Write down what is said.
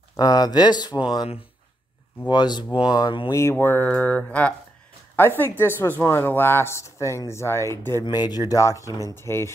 This one was one we were... I think this was one of the last things I did major documentation.